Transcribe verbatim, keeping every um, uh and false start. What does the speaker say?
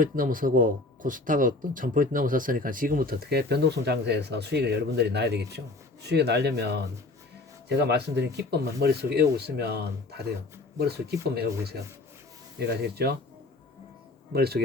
넘어서고 코스닥도 천 포인트 넘어섰으니까 지금부터 어떻게 변동성 장세에서 수익을 여러분들이 나야 되겠죠. 수익을 나려면 제가 말씀드린 기법만 머릿속에 외우고 있으면 다 돼요. 머릿속에 기법만 외우고 계세요. 이해가시겠죠? 머릿속에.